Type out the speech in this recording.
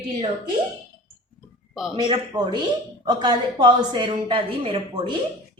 వీటిల్లోకి మిరప్పొడి ఒక పావు సేరు ఉంటుంది మిరప్పొడి.